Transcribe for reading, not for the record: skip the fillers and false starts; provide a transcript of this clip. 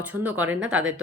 পছন্দ করেন না তাদের তো।